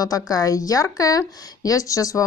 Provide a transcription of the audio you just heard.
Такая яркая. Я сейчас вам